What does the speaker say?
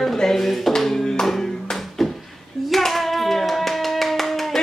Birthday to you. Yay!